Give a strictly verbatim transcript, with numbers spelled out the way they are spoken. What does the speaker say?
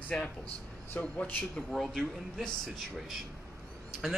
Examples. So what should the world do in this situation? And